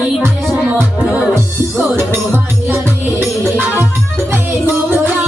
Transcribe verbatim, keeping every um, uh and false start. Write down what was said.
দেশ মুক্ত করবো বাংলাদেশ। বেগম।